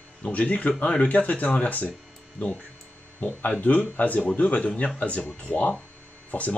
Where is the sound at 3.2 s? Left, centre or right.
Left.